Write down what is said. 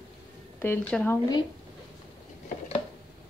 तेल चढ़ाऊंगी।